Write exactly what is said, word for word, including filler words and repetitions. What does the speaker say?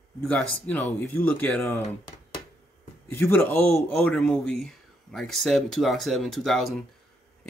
You guys, you know, if you look at, um, if you put an old, older movie, like seven, two thousand seven, two thousand.